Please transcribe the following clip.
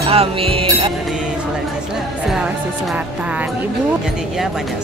Amin. Dari Sulawesi Selatan. Sulawesi Selatan. Ibu? Jadi ya banyak.